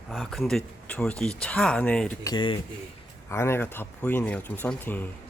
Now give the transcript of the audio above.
아, 근데 저 이 차 안에 이렇게 안에가 다 보이네요. 좀 썬팅이.